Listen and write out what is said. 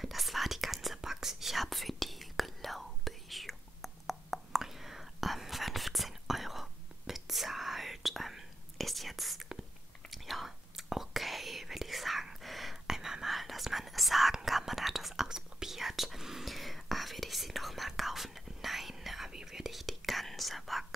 Das war die ganze Box. Ich habe für die, glaube ich, 15 Euro bezahlt. Ist jetzt, ja, okay, würde ich sagen. Einmal mal, dass man sagen kann, man hat das ausprobiert. Würde ich sie nochmal kaufen? Nein, aber würde ich die ganze Box.